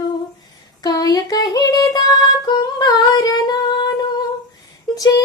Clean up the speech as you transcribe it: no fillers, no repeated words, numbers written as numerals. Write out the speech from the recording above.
ಕಾಯಕ ಹಿಡಿದ ಕುಂಬಾರ ನಾನು.